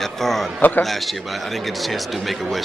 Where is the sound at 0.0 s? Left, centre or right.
Centre.